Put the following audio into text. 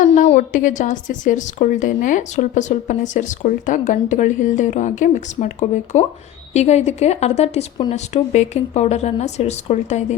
ಒಟ್ಟಿಗೆ ಜಾಸ್ತಿ ಸೇರಿಸ್ಕೊಳ್ದೇನೆ ಸ್ವಲ್ಪ ಸ್ವಲ್ಪನೇ ಸೇರಿಸ್ಕೊಳ್ತಾ ಗಂಟುಗಳು ಇಲ್ಲದೆ ಇರೋ ಹಾಗೆ ಮಿಕ್ಸ್ ಮಾಡ್ಕೋಬೇಕು. ಈಗ ಇದಕ್ಕೆ ಅರ್ಧ ಟೀ ಸ್ಪೂನಷ್ಟು ಬೇಕಿಂಗ್ ಪೌಡರನ್ನು ಸೇರಿಸ್ಕೊಳ್ತಾ ಇದ್ದೀನಿ.